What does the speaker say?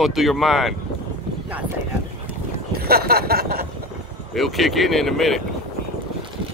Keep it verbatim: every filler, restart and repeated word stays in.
Going through your mind? Not say nothing. It'll kick in in a minute.